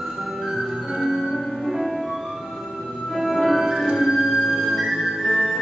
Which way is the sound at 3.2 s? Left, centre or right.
Centre.